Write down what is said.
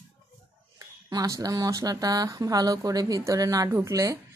মশলাটা ভালো করে ভিতরে না ঢুকলে।